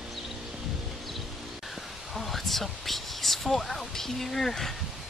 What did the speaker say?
Oh, it's so peaceful out here.